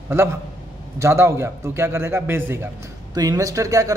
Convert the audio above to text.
मतलब ज़्यादा हो गया, तो क्या कर देगा, बेच देगा। तो इन्वेस्टर क्या कर